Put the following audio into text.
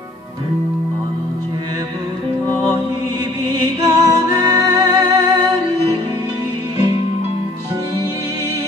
언제부터 이 비가 내리기.